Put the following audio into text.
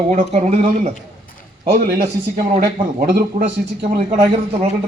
ಓಡೋಕ್ಕ ನೋಡಿದ್ರೋದಿಲ್ಲ, ಹೌದಿಲ್ಲ? ಇಲ್ಲ, CC camera ಹೊಡ್ಯಕ್ಕೆ ಬರ್ತದೆ. ಹೊಡೆದ್ರು ಕೂಡ CC camera record ಆಗಿರುತ್ತೆ ಒಳಗಡೆ.